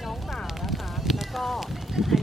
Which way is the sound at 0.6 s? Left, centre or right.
Centre.